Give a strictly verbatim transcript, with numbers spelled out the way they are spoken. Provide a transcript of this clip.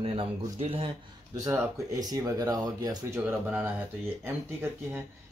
नाम गुडडील है। दूसरा आपको एसी वगैरह हो गया, फ्रिज वगैरह बनाना है तो ये एम टी करके है।